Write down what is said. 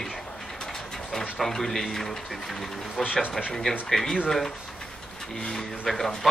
Потому что там были и вот эти злосчастная шенгенская виза, и загранпаспорт.